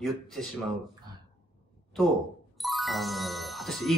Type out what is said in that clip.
言ってしまうと、果たしていい